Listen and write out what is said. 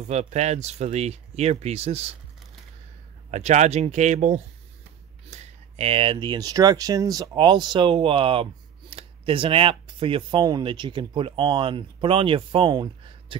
Pads for the earpieces, a charging cable, and the instructions. Also, there's an app for your phone that you can put on your phone to